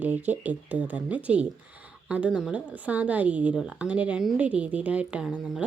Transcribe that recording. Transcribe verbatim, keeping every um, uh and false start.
എത്തുക തന്നെ ചെയ്യും. അത് നമ്മൾ സാധാ രീതിയിലുള്ള, അങ്ങനെ രണ്ട് രീതിയിലായിട്ടാണ് നമ്മൾ.